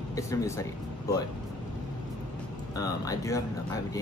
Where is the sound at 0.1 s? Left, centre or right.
Centre.